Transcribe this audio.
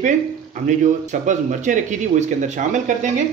पे हमने जो सब्ज़ मिर्चें रखी थी वो इसके अंदर शामिल कर देंगे।